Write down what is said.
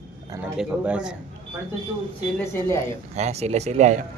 અને દેખો બસ. પણ તું છેલ્લે છેલ્લે આવ્યો. હે, છેલ્લે છેલ્લે આવ્યો.